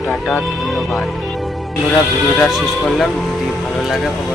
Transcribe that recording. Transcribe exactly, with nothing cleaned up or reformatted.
Tata, ধন্যবাদ। বন্ধুরা, ভিডিওটা শেষ করলাম। যদি ভালো লাগে।